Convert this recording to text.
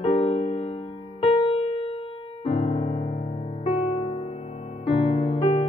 (no speech)